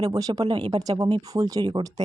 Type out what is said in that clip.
বসে পড়লাম, এবার যাবো আমি ফুল চুরি করতে।